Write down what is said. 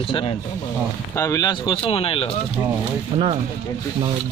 Sir ఆ విలాస్ కోసం మనలో. అన్నా.